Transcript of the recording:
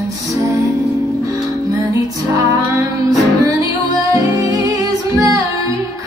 Said many times, many ways, Merry.